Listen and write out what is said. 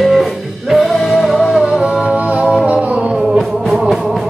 No.